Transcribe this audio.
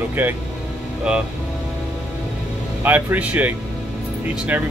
Okay? I appreciate each and every